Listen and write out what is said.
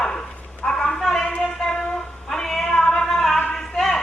ఆ కంసాలు ఏం చేస్తారు? మనం ఏ ఆభరణాలు ఆర్డర్ ఇస్తే.